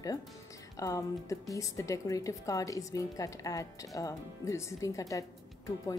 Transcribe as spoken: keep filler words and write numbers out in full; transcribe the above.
Um, the piece, the decorative card is being cut at um, this is being cut at two point.